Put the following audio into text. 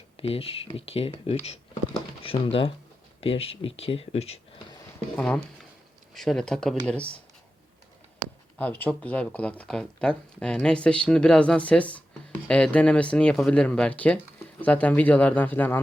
1, 2, 3. Şunu da 1, 2, 3. Tamam. Şöyle takabiliriz. Abi çok güzel bir kulaklık hakikaten. Neyse şimdi birazdan ses denemesini yapabilirim belki. Zaten videolardan filan.